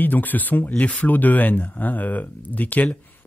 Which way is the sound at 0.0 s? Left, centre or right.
Left.